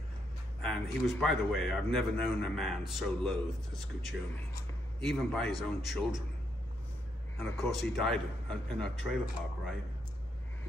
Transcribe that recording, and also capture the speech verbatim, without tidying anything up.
And he was, by the way, I've never known a man so loathed as Guccione, even by his own children. And of course, he died in a trailer park, right?